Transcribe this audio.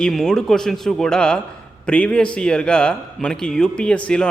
ఈ మూడు క్వశ్చన్స్ కూడా ప్రీవియస్ ఇయర్గా మనకి యూపీఎస్సిలో.